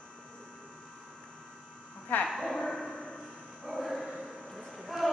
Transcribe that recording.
Okay.